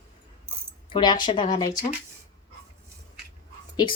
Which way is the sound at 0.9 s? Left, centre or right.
Centre.